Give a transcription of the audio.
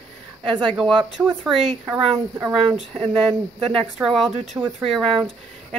As I go up, 2 or 3 around, and then the next row I'll do 2 or 3 around. And